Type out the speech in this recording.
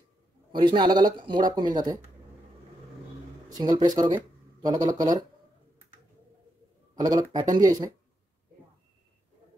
और इसमें अलग अलग मोड आपको मिल जाते हैं। सिंगल प्रेस करोगे तो अलग अलग कलर, अलग अलग पैटर्न भी है इसमें।